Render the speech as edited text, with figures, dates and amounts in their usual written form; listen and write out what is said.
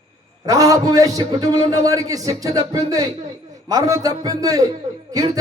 రాహాబు వేశ్య కుటుంబంలో ఉన్న వారికి శిక్ష తప్పింది, మరణం తప్పింది, కీడు.